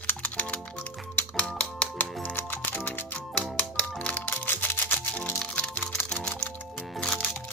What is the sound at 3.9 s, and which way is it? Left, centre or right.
Music, left.